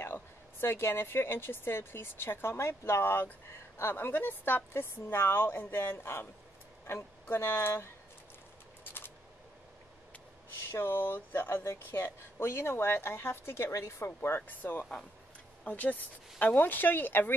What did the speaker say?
So again, if you're interested, please check out my blog. I'm gonna stop this now, and then I'm gonna show the other kit. Well, you know what? I have to get ready for work, so I won't show you everything.